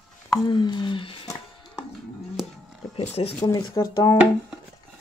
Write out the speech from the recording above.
तो फिर से इसको मिक्स करता हूँ।